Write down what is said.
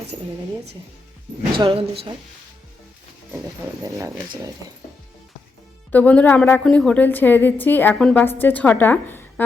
আছে, বাইরে দাঁড়িয়ে আছে। সর ওখান থেকে সর। এই দেখো আমাদের লাগেজ বাইরে। তো বন্ধুরা, আমরা এখনই হোটেল ছেড়ে দিচ্ছি। এখন বাজছে 6টা।